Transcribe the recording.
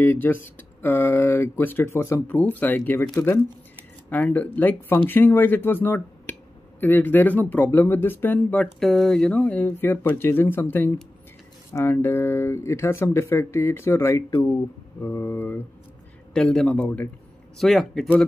Just requested for some proofs. I gave it to them, and like functioning wise, it was not, there is no problem with this pen, but you know, if you're purchasing something and it has some defect, it's your right to tell them about it. So yeah, it was a